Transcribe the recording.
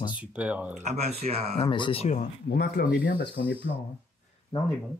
C'est super. Ah ben c'est à. Non mais c'est sûr. Hein. Remarque, là on est bien parce qu'on est plan. Hein. Là on est bon.